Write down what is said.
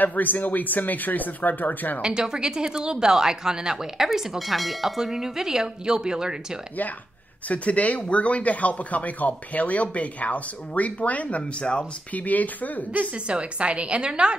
Every single week, so make sure you subscribe to our channel. And don't forget to hit the little bell icon, and that way every single time we upload a new video, you'll be alerted to it. Yeah. So today we're going to help a company called Paleo Bakehouse rebrand themselves PBH Foods. This is so exciting. And they're not